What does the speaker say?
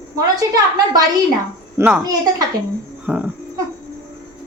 মনে হচ্ছে এটা আপনার বাড়িই না। না। আপনি এতে থাকেন। হ্যাঁ।